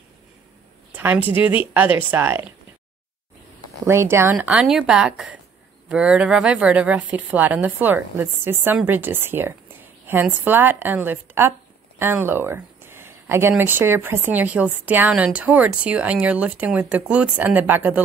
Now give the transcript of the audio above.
Time to do the other side. Lay down on your back, vertebra by vertebra, feet flat on the floor. Let's do some bridges here. Hands flat and lift up and lower. Again, make sure you're pressing your heels down and towards you and you're lifting with the glutes and the back of the